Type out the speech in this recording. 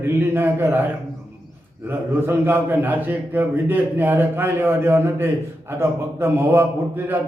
દિલ્હીના કે લુસનગાંવ કે નાસિક કે વિદેશની હારે કાંઈ લેવા દેવા નથી. આ તો ફક્ત મહુવા પૂરતી જ.